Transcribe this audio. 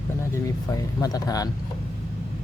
ก็น่าจะมีไฟมาตรฐาน